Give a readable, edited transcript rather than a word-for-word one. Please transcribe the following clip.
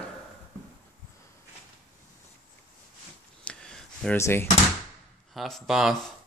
There is a half bath.